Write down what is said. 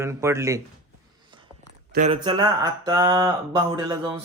पडली. तर चला, आता बाहुड्याला जाऊन.